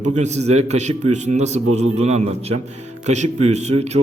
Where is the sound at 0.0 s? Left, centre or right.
Right.